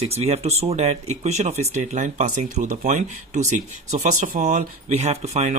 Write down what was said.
We have to show that equation of a straight line passing through the point 2, 6. So first of all, we have to find